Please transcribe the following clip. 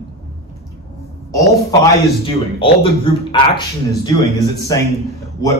All phi is doing, all the group action is doing, is it's saying what